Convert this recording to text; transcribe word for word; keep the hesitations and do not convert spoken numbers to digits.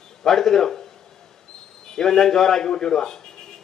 படுத்துக்கிறோம். இவன் தான் சோறாக்கி ஊட்டி விடுவான்.